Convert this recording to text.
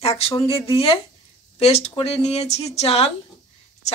একসঙ্গে দিয়ে পেস্ট করে নিয়েছি চাল।